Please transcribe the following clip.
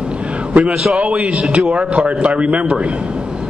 We must always do our part by remembering.